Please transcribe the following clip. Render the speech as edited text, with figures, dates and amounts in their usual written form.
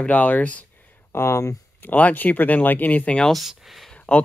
A lot cheaper than like anything else out